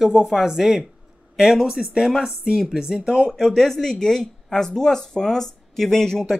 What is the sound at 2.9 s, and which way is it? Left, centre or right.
Speech, centre.